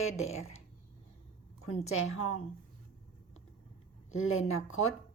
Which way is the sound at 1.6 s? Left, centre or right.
Left.